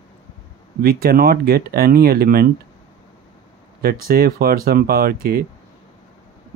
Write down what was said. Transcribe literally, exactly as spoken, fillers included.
We cannot get any element, let's say for some power k.